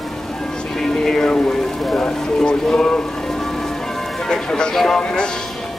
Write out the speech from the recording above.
Seen here with George Love. Next we have Sharpness.